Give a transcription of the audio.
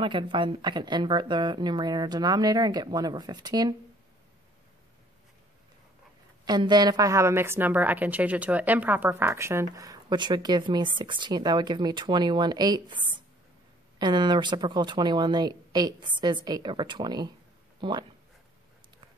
I can invert the numerator and denominator and get 1 over 15. And then if I have a mixed number, I can change it to an improper fraction, which would give me 16, that would give me 21 eighths. And then the reciprocal of 21 eighths is 8 over 21.